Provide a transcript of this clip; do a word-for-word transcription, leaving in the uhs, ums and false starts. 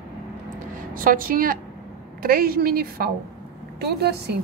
Só tinha três mini fal, tudo assim.